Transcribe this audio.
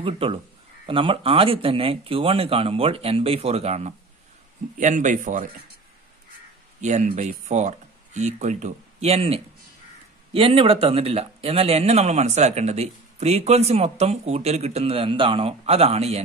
കിട്ടുള്ളൂ. അപ്പം നമ്മൾ ആദ്യം തന്നെ Q1 കാണുമ്പോൾ N/4 കാണണം. N/4 equal to N. N ഇവിടെ തന്നിട്ടില്ല. എന്നാൽ എൻ നമ്മൾ മനസ്സിലാക്കേണ്ടത് ഫ്രീക്വൻസി മൊത്തം കൂട്ടിയാൽ കിട്ടുന്നത് എന്താണോ അതാണ്.